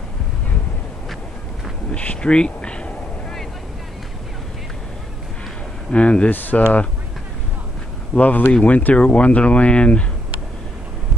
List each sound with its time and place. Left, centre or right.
1.9 s a sound: left
5.9 s speech: left
6.3 s speech: left
8.1 s speech: left